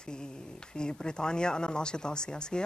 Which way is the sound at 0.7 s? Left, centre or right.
Left.